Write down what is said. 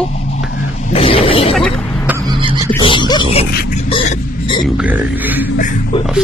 UK.